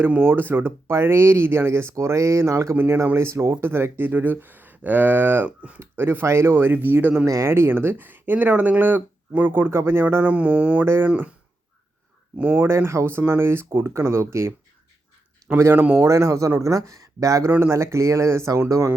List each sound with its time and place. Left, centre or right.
0.1 s speech: right
5.5 s speech: centre
5.8 s speech: right
7.3 s speech: right
10.3 s speech: centre
12.4 s speech: right
12.6 s speech: right
15.4 s speech: right
16.0 s speech: right
17.5 s speech: right